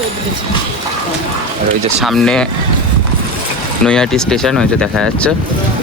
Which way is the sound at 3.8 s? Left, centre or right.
Centre.